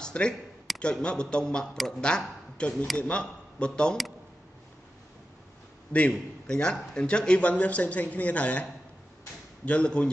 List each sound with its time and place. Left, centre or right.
0.0 s speech: centre
0.7 s a sound: centre
1.0 s speech: centre
5.9 s a man's voice: centre
9.7 s speech: centre